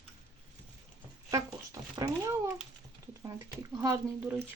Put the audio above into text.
Також так прим'яла. Тут вона такий гарний, до речі.